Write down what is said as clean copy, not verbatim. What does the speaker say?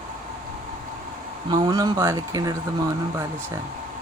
മൗനം പാലിക്കേണ്ടിടത്ത് മൗനം പാലിച്ചാൽ.